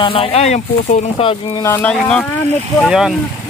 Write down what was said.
Nanay, ay, yung puso ng saging ni nanay, no? Marami po. Ayan.